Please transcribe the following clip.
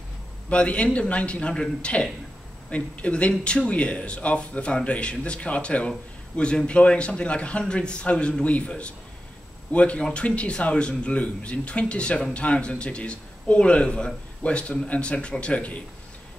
By the end of 1910, within 2 years after the foundation, this cartel was employing something like 100,000 weavers, working on 20,000 looms in 27 towns and cities all over Western and Central Turkey.